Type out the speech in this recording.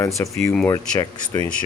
Runs a few more checks to ensure.